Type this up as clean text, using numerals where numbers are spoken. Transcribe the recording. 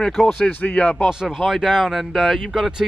Of course, is the boss of Highdown, and you've got a team